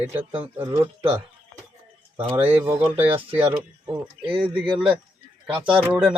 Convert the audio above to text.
এটা তো রোডটা, তো আমরা এই বগলটাই আসছি। আর এইদিকে কাঁচা রোডে।